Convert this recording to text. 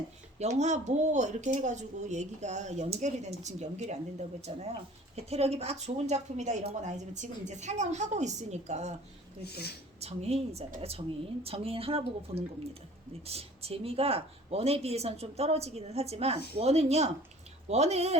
영화 뭐 이렇게 해가지고 얘기가 연결이 되는데 지금 연결이 안 된다고 했잖아요. 베테랑이 막 좋은 작품이다 이런 건 아니지만 지금 이제 상영하고 있으니까 그리고 또 정해인이잖아요. 정해인 하나 보고 보는 겁니다. 근데 재미가 one에 비해서는 좀 떨어지기는 하지만 one은요. one은.